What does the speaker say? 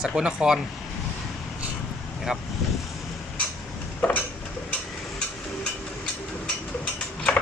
สกลนคร นะครับ